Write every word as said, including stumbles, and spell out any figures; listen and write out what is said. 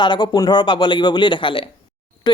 তাত আকৌ পোন্ধৰ পাব লাগিব বুলি দেখালে। তো।